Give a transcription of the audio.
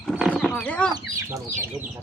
Oh, oh. Laro sa ilog.